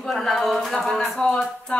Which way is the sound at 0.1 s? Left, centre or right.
Centre.